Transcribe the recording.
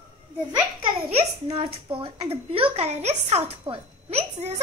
The red color is North Pole and the blue color is South Pole. Means this is